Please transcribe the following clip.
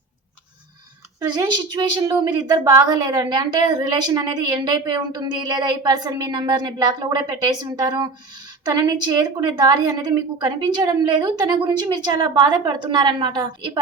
Present సిచ్యువేషన్లో మీరు ఇద్దరు బాగాలేదండి. అంటే రిలేషన్ అనేది ఎండ్ అయిపోయి ఉంటుంది. లేదా ఈ పర్సన్ మీ నెంబర్ని బ్లాక్లో కూడా పెట్టేసి ఉంటారు. తనని చేరుకునే దారి అనేది మీకు కనిపించడం లేదు. తన గురించి మీరు చాలా బాధపడుతున్నారనమాట. ఈ